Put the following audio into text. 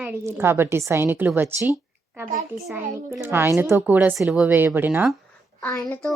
అడిగిరి. కాబట్టి సైనికులు వచ్చి కాబట్టి సైనికులు ఆయనతో కూడా సిలువ వేయబడిన ఆయనతో.